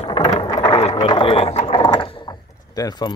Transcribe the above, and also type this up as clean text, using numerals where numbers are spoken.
It is what it is. Then from